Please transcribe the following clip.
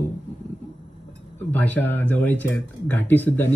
भाषा जवळच्या आहेत, घाटीसुद्धा.